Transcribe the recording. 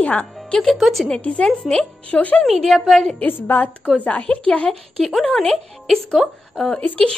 हाँ, क्योंकि कुछ नेटिजन्स ने सोशल मीडिया पर इस बात को जाहिर किया है कि उन्होंने इसकी।